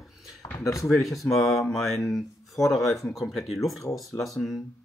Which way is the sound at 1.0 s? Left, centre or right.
Centre.